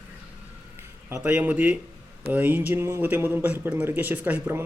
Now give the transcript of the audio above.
आता यामध्ये इंजिन व त्यामधून बाहेर पडणारे गॅसेस काही प्रमाणात.